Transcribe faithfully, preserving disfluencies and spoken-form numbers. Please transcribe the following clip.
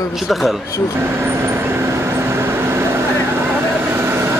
شو دخل؟ شو؟